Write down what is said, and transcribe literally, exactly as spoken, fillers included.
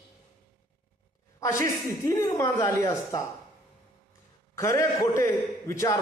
अशी स्थिती निर्माण झाली असता खरे खोटे विचार.